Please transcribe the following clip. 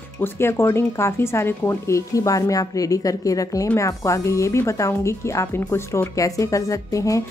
उसके अकॉर्डिंग काफ़ी सारे कोन एक ही बार में आप रेडी करके रख लें। मैं आपको आगे ये भी बताऊंगी कि आप इनको स्टोर कैसे कर सकते हैं।